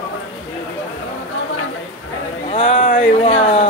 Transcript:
Ay, wow.